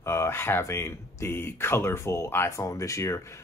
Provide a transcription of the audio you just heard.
having the colorful iPhone this year.